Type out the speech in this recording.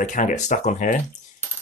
They can get stuck on here.